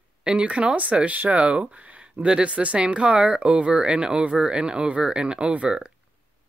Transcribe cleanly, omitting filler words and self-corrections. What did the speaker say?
And you can also show that it's the same car over and over and over and over.